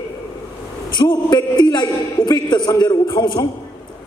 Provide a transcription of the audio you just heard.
जो व्यक्तिलाई उपयुक्त सम्झेर उठाउँछौँ।